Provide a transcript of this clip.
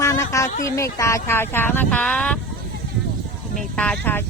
มากนะคะ ที่เมตตาชาวช้างนะคะ ที่เมตตาชาว